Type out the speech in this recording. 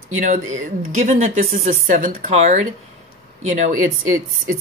You know, given that this is a seventh card, you know, it's